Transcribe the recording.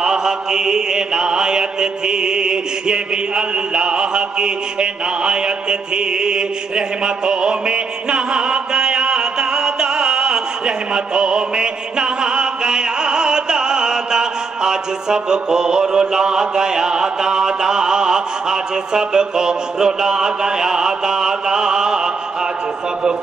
की इनायत थी, ये भी अल्लाह की इनायत थी। रहमतों में नहा गया दादा, रहमतों में नहा गया दादा, आज सबको रुला गया दादा, आज सबको रुला गया दादा, आज सब।